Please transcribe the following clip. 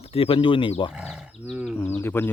ที่เพิ่นอยู่นี่บ่ อืม ที่เพิ่น